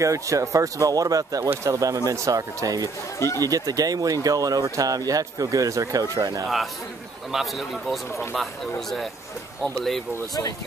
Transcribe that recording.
Coach, first of all, what about that West Alabama men's soccer team? You get the game-winning goal in overtime. You have to feel good as their coach right now. I'm absolutely buzzing from that. It was an unbelievable result.